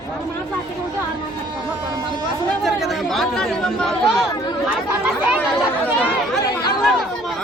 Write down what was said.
మన కోసం వచ్చారు కదా, మాట్లాడమ్మా.